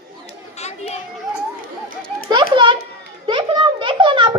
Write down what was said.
দেখলেন দেখলেন দেখলেন।